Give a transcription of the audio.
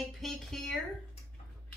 Peek here.